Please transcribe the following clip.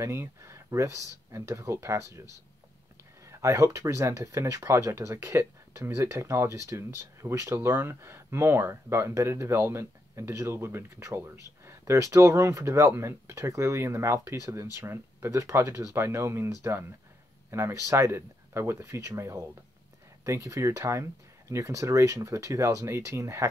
Many riffs and difficult passages. I hope to present a finished project as a kit to music technology students who wish to learn more about embedded development and digital woodwind controllers. There is still room for development, particularly in the mouthpiece of the instrument, but this project is by no means done, and I'm excited by what the future may hold. Thank you for your time and your consideration for the 2018 Hack.